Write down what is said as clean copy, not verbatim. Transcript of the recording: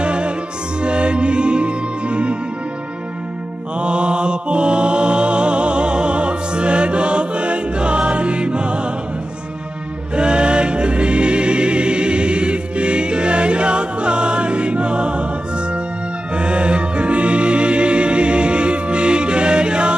Ξενύχτη. Απόψε το φεγγάρι μας εκρύφτηκε για χάρη μας, εκρύφτηκε για